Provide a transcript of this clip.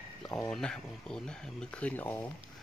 ល្អណាស់បងប្អូនណាមើលឃើញល្អ។